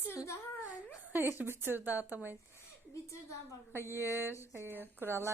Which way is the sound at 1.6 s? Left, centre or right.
Right.